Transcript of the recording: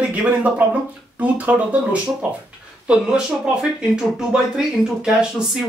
Given in the problem, 2/3 of the notional profit. So notional profit into 2 by 3 into cash received.